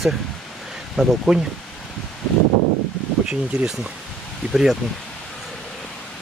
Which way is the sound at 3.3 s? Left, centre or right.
Centre.